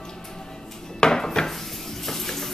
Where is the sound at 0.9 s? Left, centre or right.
Centre.